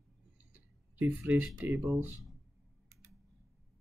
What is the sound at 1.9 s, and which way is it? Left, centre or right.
Speech, right.